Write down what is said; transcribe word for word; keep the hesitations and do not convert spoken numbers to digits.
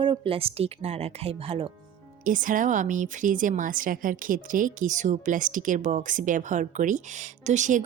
বড় প্লাস্টিক না রাখাই ভালো। এছাড়াও আমি ফ্রিজে মাছ রাখার ক্ষেত্রে কিছু প্লাস্টিকের বক্স ব্যবহার করি, তো সে।